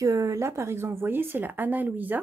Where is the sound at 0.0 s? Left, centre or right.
Right.